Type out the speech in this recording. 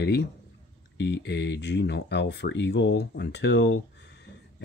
E-A-G, no L for eagle, until.